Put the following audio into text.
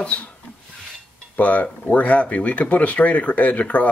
But we're happy. We could put a straight edge across.